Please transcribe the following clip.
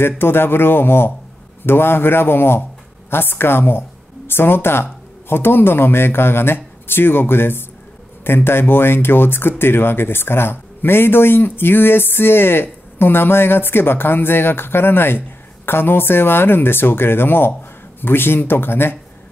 ZWO もドワーフラボもアスカーもその他ほとんどのメーカーがね、中国で天体望遠鏡を作っているわけですから、 Made in USA の名前が付けば関税がかからない可能性はあるんでしょうけれども、部品とかね、